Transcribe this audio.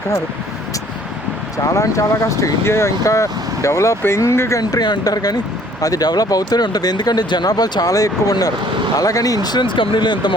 కాదు. చాలా అంటే చాలా కష్టం. ఇండియా ఇంకా డెవలపింగ్ కంట్రీ అంటారు కానీ అది డెవలప్ అవుతూనే ఉంటుంది. ఎందుకంటే జనాభా చాలా ఎక్కువ ఉన్నారు. అలాగని ఇన్సూరెన్స్ కంపెనీలు ఎంత.